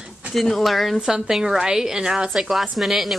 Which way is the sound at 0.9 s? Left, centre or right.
Centre.